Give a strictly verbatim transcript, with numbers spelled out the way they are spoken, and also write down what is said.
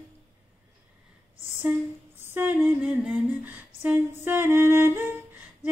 सन सन न न सन सन न।